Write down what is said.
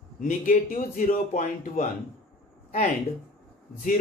Negative 0.1 and 0.